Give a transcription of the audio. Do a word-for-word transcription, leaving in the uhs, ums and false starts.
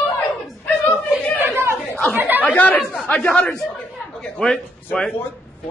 I got it! I got it! Wait, wait.